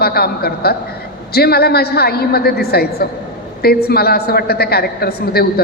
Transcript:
काम करतात. जे मला माझ्या आईमध्ये दिसायचं तेच मला असं वाटतं त्या कॅरेक्टर्समध्ये.